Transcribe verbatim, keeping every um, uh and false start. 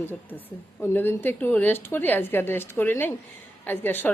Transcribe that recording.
ঝরতেছে। অন্যদিন তো একটু রেস্ট করি, আজকে আর রেস্ট করি নেই। আজকে।